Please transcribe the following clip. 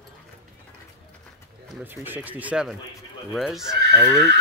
Number 367, Resolute.